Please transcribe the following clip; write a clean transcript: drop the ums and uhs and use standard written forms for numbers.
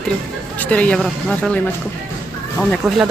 4 євро на хвилиночку. А он як виглядає.